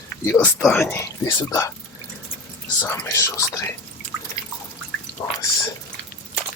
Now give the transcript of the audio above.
І останній, іди сюди. Самий шустрий. Ось.